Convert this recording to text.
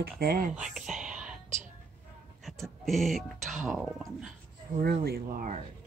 Like this. Like that. That's a big, tall one. Really large.